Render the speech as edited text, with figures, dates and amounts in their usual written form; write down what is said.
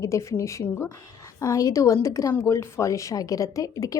ಇದೆ ಫಿನಿಶಿಂಗು. ಇದು 1 gram gold polish ಆಗಿರುತ್ತೆ. ಇದಕ್ಕೆ.